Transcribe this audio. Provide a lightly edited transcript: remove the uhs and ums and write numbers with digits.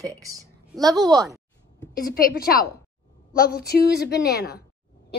Fix. Level 1 is a paper towel. Level 2 is a banana.